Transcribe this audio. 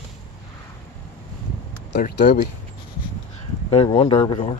There's Debbie. There's one derby car.